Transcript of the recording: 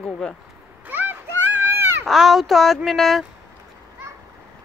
Gube. Auto, Admine.